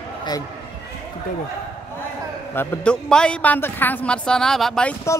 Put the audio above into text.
ឯង ទៅបង បាទ បន្ទុក3បានទៅខាងស្មាត់សិនហើយ បាទ 3ទល់។